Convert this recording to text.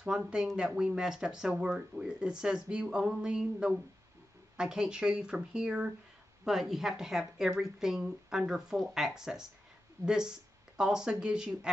One thing that we messed up. So it says view only. I can't show you from here, but you have to have everything under full access. This also gives you